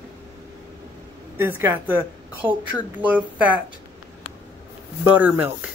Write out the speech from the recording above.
It's got the cultured low-fat buttermilk.